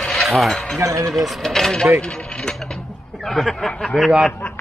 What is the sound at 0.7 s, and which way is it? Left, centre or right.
Speech, right.